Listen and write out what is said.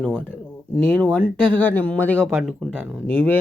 నేను ఒంటరిగా నెమ్మదిగా పండుకుంటాను. నీవే.